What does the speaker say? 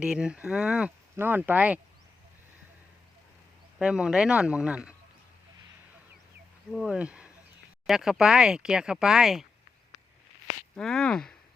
ดิน อ้าว นอนไป ไปหม่องใดนอนหม่องนั่น โอ้ย เกียกเข้าไป เกียกเข้าไป อ้าว